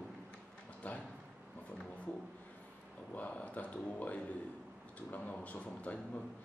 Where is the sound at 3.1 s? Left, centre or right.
Left.